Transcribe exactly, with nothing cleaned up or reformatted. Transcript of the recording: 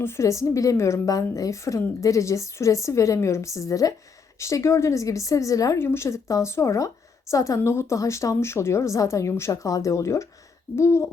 Süresini bilemiyorum ben, fırın derecesi süresi veremiyorum sizlere. İşte gördüğünüz gibi sebzeler yumuşadıktan sonra zaten nohut da haşlanmış oluyor. Zaten yumuşak halde oluyor. Bu